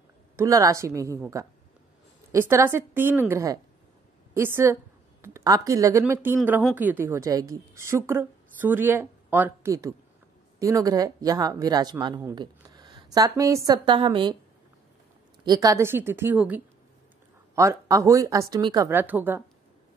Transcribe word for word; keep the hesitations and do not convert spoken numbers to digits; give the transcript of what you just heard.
तुला राशि में ही होगा। इस तरह से तीन ग्रह इस आपकी लगन में तीन ग्रहों की युति हो जाएगी, शुक्र, सूर्य और केतु, तीनों ग्रह यहाँ विराजमान होंगे। साथ में इस सप्ताह में एकादशी तिथि होगी और अहोई अष्टमी का व्रत होगा।